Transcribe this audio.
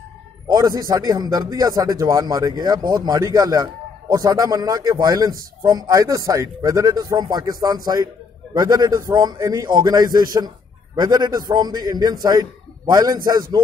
اور ساڈی ہمدردی آ، ساڈے جوان مارے گئے آ، بہت ماڑی گل ہے۔ اور ساڈا مننا کہ violence from either side, whether it is from Pakistan side, whether it is from any organization, whether it is from the Indian side, violence has no